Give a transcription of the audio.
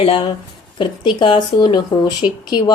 कृत्तिकासूनुः।